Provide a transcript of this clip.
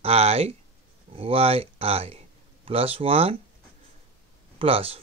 I yi plus 1 plus.